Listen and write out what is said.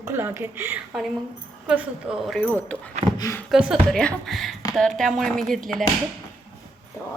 लागेल आणि मग कसं तरी होतो, कसं तरी हा. तर त्यामुळे मी घेतलेले आहे. तर.